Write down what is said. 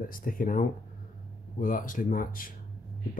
That's sticking out will actually match the